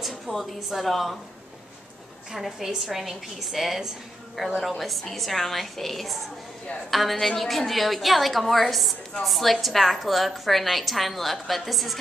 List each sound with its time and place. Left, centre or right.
0.0 s a woman's voice: centre
2.3 s a woman's voice: centre